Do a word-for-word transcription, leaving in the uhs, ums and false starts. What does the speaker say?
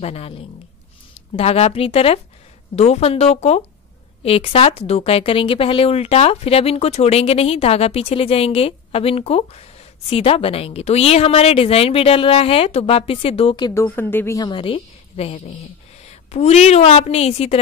बना लेंगे। धागा अपनी तरफ, दो फंदों को एक साथ दो का करेंगे पहले उल्टा, फिर अब इनको छोड़ेंगे नहीं, धागा पीछे ले जाएंगे, अब इनको सीधा बनाएंगे। तो ये हमारे डिजाइन भी डल रहा है, तो वापिस से दो के दो फंदे भी हमारे रह रहे हैं। पूरी रो आपने इसी तरह।